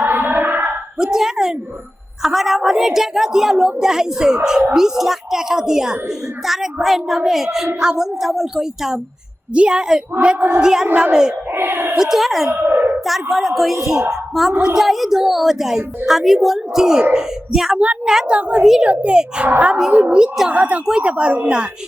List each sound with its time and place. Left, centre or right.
0.0 s a sound: right
0.9 s a child's voice: centre
9.5 s a child's voice: centre
11.5 s speech: right
11.9 s a woman's voice: centre
12.5 s a sound: right
13.1 s a woman's voice: centre
17.7 s a woman's voice: right
20.5 s a woman's voice: right